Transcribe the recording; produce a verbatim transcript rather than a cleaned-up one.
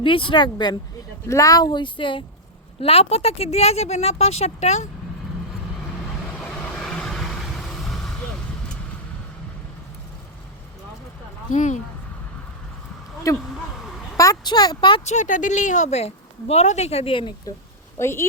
বীজ রাখবেন। লাউ হইছে, লাউ পাতা কি দেওয়া যাবে না পাঁচ সাতটা? হুম, পাঁচ ছয় পাঁচ ছয়টা দিলেই হবে, বড় দেখা দিয়ে একটু ওই।